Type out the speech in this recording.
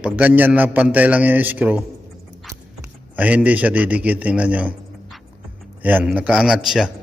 Pag ganyan na pantay lang yung screw, ay hindi siya didikit. Tingnan nyo. Ayan, nakaangat siya.